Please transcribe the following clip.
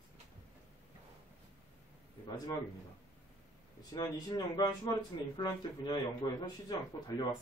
네, 마지막입니다. 지난 20년간 슈바르츠는 임플란트 분야의 연구에서 쉬지 않고 달려왔습니다.